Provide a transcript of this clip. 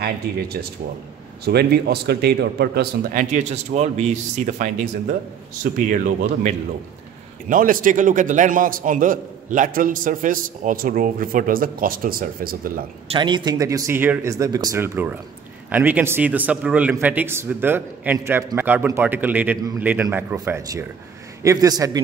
Anterior chest wall. So when we auscultate or percuss on the anterior chest wall, we see the findings in the superior lobe or the middle lobe. Now let's take a look at the landmarks on the lateral surface, also referred to as the costal surface of the lung. Shiny thing that you see here is the visceral pleura. And we can see the subpleural lymphatics with the entrapped carbon particle laden macrophage here. If this had been